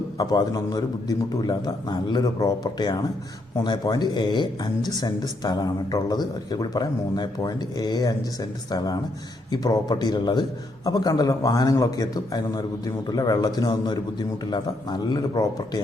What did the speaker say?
അപ്പോൾ അതിനൊന്നും ഒരു ബുദ്ധിമുട്ടുമില്ലാത്ത നല്ലൊരു പ്രോപ്പർട്ടിയാണ്. 3.75 സെൻറ്റ് സ്ഥലമാണ് കേട്ടോ ഉള്ളത്. ഒരിക്കൽ കൂടി പറയാം, 3.75 സെൻറ്റ് സ്ഥലമാണ് ഈ പ്രോപ്പർട്ടിയിലുള്ളത്. അപ്പോൾ കണ്ടല്ലോ, വാഹനങ്ങളൊക്കെ എത്തും, അതിനൊന്നും ഒരു ബുദ്ധിമുട്ടില്ല, വെള്ളത്തിനൊന്നും ഒരു ബുദ്ധിമുട്ടില്ലാത്ത നല്ലൊരു പ്രോപ്പർട്ടിയാണ്.